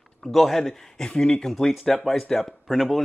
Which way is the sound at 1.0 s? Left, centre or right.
Centre.